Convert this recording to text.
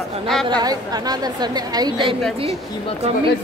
Another Sunday I time is coming.